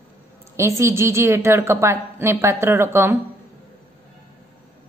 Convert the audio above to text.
80GG હેઠળ કપાતને પાત્ર રકમ.